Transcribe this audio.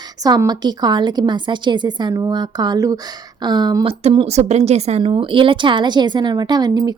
So అమ్మకి కాళ్ళకి massage చేసేసాను, ఆ కాళ్ళు మొత్తము శుభ్రం చేశాను, ఇలా చాలా చేశాను అనమాట. అవన్నీ మీకు.